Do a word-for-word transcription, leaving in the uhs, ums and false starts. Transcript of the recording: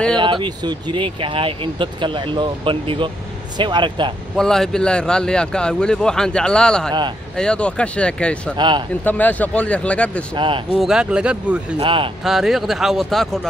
Waxyaabihii soo jireenka ahaa in dadka la- loo bandhigo, say u aragtaa? Wallaahi bilaahi, raalliyaan ka ah. Weliba waxaan jeclaa lahay Ah. iyadoo ka sheekaysan Ah. inta meesha qol yar laga dhiso, Ah. buugaag laga buuxiyo, Ah. taariikhdii Xaawataako.